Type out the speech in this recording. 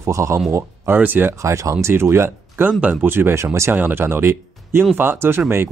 号航母，而且还长期住院，根本不具备什么像样的战斗力。英法则是美。